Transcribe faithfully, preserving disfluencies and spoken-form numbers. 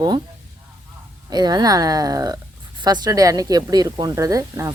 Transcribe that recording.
இது வந்து நான் ஃபஸ்ட்டு டே அன்றைக்கி எப்படி இருக்குன்றது நான்.